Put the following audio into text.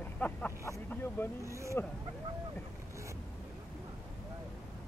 Video बनी।